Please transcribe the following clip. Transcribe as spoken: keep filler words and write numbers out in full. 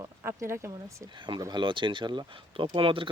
আপনারা কেমন আছেন? আমরা ভালো আছি ইনশাল্লাহ। তো আপু, আমাদের।